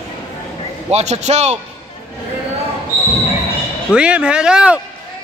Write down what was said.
Watch a choke. Liam, head out.